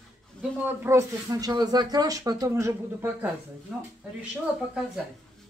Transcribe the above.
Думала, просто сначала закрашу, потом уже буду показывать. Но решила показать.